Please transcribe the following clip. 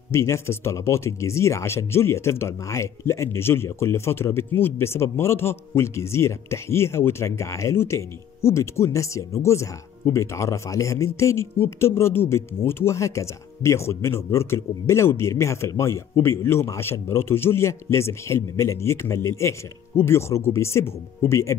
بينفذ طلبات الجزيرة عشان جوليا تفضل معاه، لأن جوليا كل فترة بتموت بسبب مرضها والجزيرة بتحييها وترجعها له تاني، وبتكون ناسية إنه جوزها، وبيتعرف عليها من تاني وبتمرض وبتموت وهكذا. بياخد منهم رورك القنبلة وبيرميها في المية وبيقول لهم عشان مراته جوليا لازم حلم ميلاني يكمل للآخر، وبيخرج وبيسيبهم وبيقابل.